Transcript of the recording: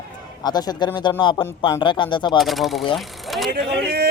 आता शेतकरी मित्रांनो, आपण पांढऱ्या कांद्याचा बाजारभाव बघूया.